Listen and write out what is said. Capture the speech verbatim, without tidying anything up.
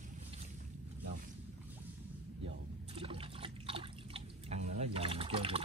Đâu? Dồn. Ăn nữa giờ mà chưa kịp.